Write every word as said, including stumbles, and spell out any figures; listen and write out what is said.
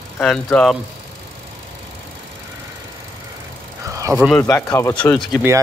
And um, I've removed that cover too to give me